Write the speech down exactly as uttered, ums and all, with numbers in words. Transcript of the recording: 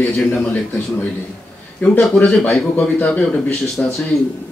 एजेन्डामा लेख्दैछु अहिले। एउटा कुरा चाहिँ भाइको कविताको एउटा विशेषता चाहिँ।